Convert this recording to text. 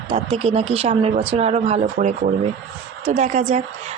তার থেকে নাকি সামনের বছর আরও ভালো করে করবে। তো দেখা যাক।